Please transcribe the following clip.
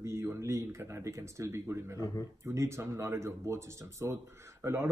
Be only in Carnatic and still be good in Vellalamai. You need some knowledge of both systems. So a lot